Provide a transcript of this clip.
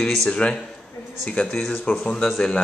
Viste, right? Cicatrices profundas de la.